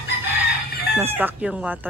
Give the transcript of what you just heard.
Na-stuck yung water.